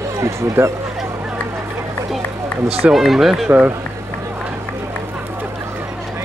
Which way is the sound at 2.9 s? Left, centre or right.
Centre.